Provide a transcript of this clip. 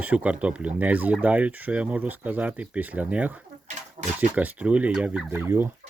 Всю картоплю не з'їдають, що я можу сказати. Після них оці кастрюлі я віддаю.